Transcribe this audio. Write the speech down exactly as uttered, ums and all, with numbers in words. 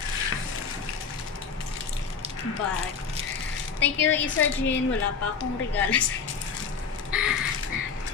Bag. Thank you, Isa Jean. Wala pa akong regalo sa'yo.